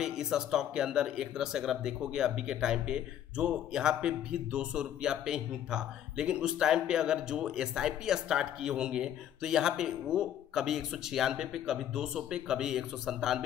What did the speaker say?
इस स्टॉक के अंदर एक तरह से अगर आप देखोगे अभी के टाइम पे जो यहाँ पे भी 200 रुपया पे ही था, लेकिन उस टाइम पे अगर जो SIP start किए होंगे तो यहाँ पे वो कभी 196 पे, कभी 200 पे, कभी 197।